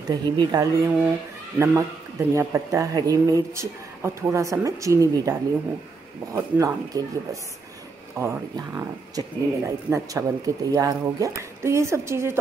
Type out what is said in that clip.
दही भी डाली हूँ, नमक, धनिया पत्ता, हरी मिर्च और थोड़ा सा मैं चीनी भी डाली हूँ, बहुत नाम के लिए बस। और यहाँ चटनी मेरा इतना अच्छा बन के तैयार हो गया। तो ये सब चीज़ें तो।